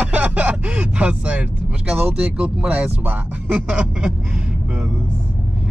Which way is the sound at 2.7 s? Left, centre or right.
Right.